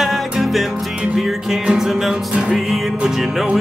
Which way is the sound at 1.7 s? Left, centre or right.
Centre.